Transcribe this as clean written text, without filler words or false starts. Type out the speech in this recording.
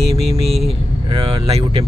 नेहमी मी लाईव्ह.